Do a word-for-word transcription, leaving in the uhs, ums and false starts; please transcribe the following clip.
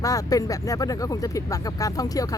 ว่าเป็นแบบเนี้ยป้าเดือนก็คงจะผิดหวังกับการท่องเที่ยวครั้ง